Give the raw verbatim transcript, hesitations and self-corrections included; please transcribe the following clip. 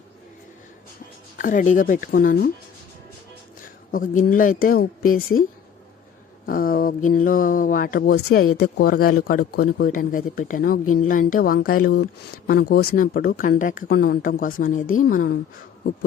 రెడీగా పెట్టుకున్నాను. ఒక గిన్నెలో అయితే ఉప్పేసి, ఒక గిన్నెలో వాటర్ పోసి అవి అయితే కూరగాయలు కడుక్కొని కోయటానికి అయితే పెట్టాను. ఒక గిన్నెలో అంటే వంకాయలు మనం కోసినప్పుడు కండ్రెక్కకుండా ఉండటం కోసం అనేది మనం ఉప్పు.